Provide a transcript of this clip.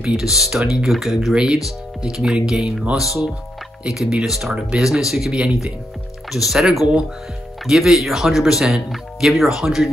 Be to study, get good grades. It could be to gain muscle. It could be to start a business. It could be anything. Just set a goal, give it your 100%, give your 100.